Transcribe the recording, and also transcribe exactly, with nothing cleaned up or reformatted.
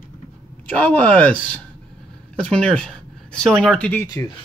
Jawas! That's when they're selling R two D two.